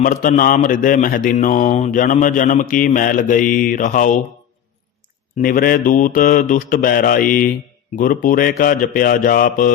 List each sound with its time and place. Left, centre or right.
0.0 s speech: left
5.4 s speech: left